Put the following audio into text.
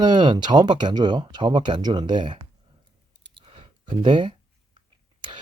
자원밖에 안 줘요. 자원밖에 안 주는데 근데.